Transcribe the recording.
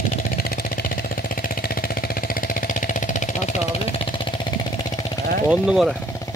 Nasıl abi? 10 numara.